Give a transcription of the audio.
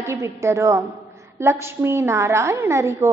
ಬಿಟ್ಟರು. ಲಕ್ಷ್ಮೀನಾರಾಯಣರಿಗೂ.